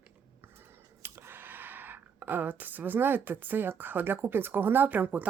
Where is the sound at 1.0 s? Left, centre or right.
Right.